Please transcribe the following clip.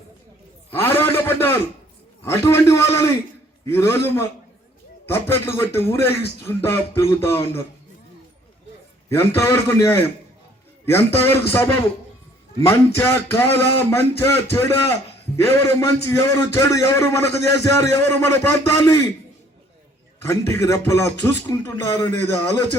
ఆరాటపడ్డారు. అటువంటి వాళ్ళని ఈరోజు తప్పెట్లు కొట్టి ఊరేగించుకుంటా తిరుగుతా ఉన్నారు. ఎంతవరకు న్యాయం? ఎంతవరకు సబబు? మంచా కాదా, మంచా చెడా, ఎవరు మంచి ఎవరు చెడు, ఎవరు మనకు చేశారు, ఎవరు మన ప్రాంతాన్ని కంటికి రెప్పలా చూసుకుంటున్నారు అనేది ఆలోచన.